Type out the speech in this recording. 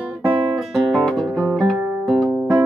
(no speech)